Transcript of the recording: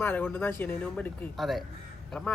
മഴ കൊണ്ട് നശിയണതിന് മുമ്പ് എടുക്ക്. അതെ. എടാ.